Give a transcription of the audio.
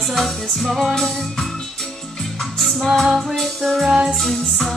Up this morning, smile with the rising sun.